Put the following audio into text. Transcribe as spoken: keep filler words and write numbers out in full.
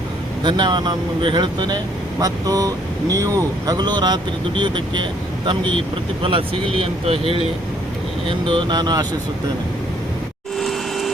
ಧನ್ಯವಾದ ಹೇಳುತ್ತೇನೆ. ಮತ್ತು ನೀವು ಹಗಲು ರಾತ್ರಿ ದುಡಿಯುವುದಕ್ಕೆ ತಮಗೆ ಈ ಪ್ರತಿಫಲ ಸಿಗಲಿ ಅಂತ ಹೇಳಿ ಎಂದು ನಾನು ಆಶಿಸುತ್ತೇನೆ.